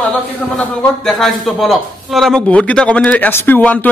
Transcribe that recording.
মাজত কেইখনমান আপোনালোকক দেখাইছো, তো বলক। ল'ৰা মোক বহুত কেইটা comment SP 1।